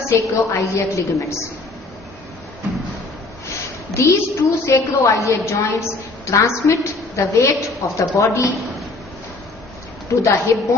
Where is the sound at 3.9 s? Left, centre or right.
Left.